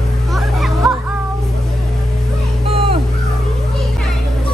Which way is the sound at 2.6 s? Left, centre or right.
Centre.